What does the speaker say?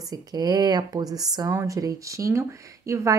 Você quer, a posição direitinho, e vai.